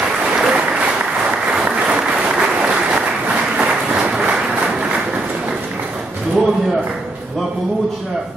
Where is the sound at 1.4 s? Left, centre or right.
Centre.